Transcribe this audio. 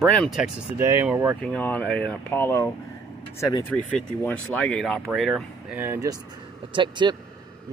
Brenham, Texas today, and we're working on an Apollo 7351 Slidegate operator. And just a tech tip,